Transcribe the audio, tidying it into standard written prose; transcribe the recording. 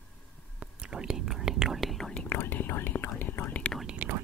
롤링 롤링 롤링 롤링 롤링 롤링 롤링 롤링 롤링.